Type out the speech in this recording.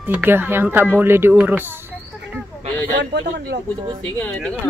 Tiga yang tak boleh diurus. Dia Bon, potongan dulu aku, Bon. Pusing-pusing lah. Tengok.